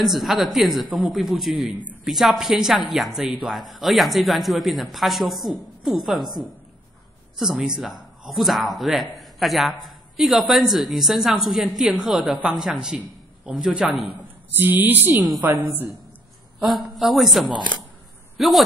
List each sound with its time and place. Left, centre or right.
0.0 s speech: centre
7.3 s speech: centre
14.6 s speech: right
16.5 s speech: centre